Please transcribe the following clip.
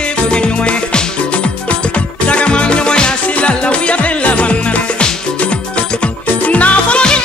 Ko kɛ ɲɔgɔn ye. Tagama ɲɔgɔnya sila la wuya bɛ laban na dɛ. Nafolo.